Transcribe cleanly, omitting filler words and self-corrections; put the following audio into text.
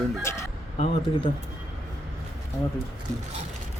ആ ഭാഗത്ത് കിട്ടാം, ആ ഭാഗത്ത്.